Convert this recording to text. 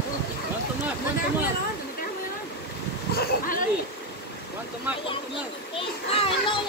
¿Cuánto más? ¿Cuánto más? ¿Cuánto más? ¿Cuánto más? Ay, no.